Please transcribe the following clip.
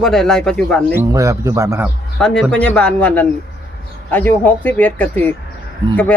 บ่ได้ไล่ปัจจุบันเด้ บ่ได้ปัจจุบันนะครับ ฝันเห็นพยาบาลงวดนั้น อายุ 61 ก็ถืก ก็